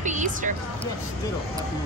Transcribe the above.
Happy Easter. Yes, ditto. Happy.